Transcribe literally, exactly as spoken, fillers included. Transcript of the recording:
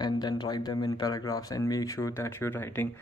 And then write them in paragraphs and make sure that you're writing.